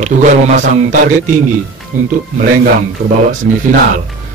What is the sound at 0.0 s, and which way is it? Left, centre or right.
A man's voice, right.